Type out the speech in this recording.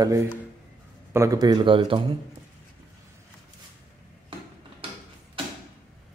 पहले प्लग पे लगा देता हूँ।